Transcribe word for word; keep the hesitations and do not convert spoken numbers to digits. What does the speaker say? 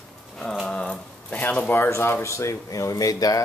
Uh, the handlebars, obviously, you know, we made that.